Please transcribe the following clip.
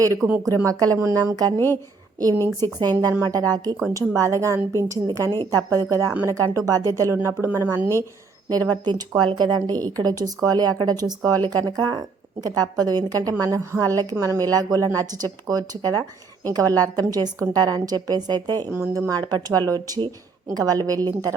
పేరుకు ముగ్గురు మక్కలం ఉన్నాం కానీ ఈవినింగ్ 6 అయిందనమాట రాఖీ. కొంచెం బాధగా అనిపించింది కానీ తప్పదు కదా, మనకంటూ బాధ్యతలు ఉన్నప్పుడు మనం అన్నీ నిర్వర్తించుకోవాలి కదండి. ఇక్కడ చూసుకోవాలి, అక్కడ చూసుకోవాలి కనుక ఇంకా తప్పదు. ఎందుకంటే మన వాళ్ళకి మనం ఎలాగోలా నచ్చ చెప్పుకోవచ్చు కదా, ఇంకా వాళ్ళు అర్థం చేసుకుంటారని చెప్పేసి అయితే ముందు మాడపడుచు వాళ్ళు వచ్చి ఇంకా వాళ్ళు వెళ్ళిన తర్వాత.